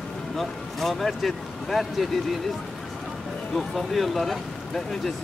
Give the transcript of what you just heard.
Namertçe, mertçe dediğiniz 90'lı yılların ve öncesi.